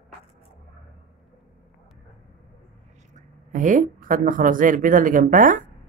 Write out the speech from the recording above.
اهي خدنا خرزيه البيضة اللي جنبها.